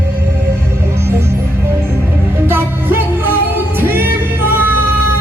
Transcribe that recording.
กับพวกเราทีมงาน